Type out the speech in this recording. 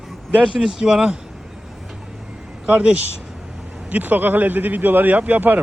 Dersiniz ki bana kardeş git sokak lezzeti videoları yap, yaparım.